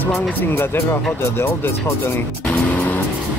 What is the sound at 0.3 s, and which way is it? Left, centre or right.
Speech, left.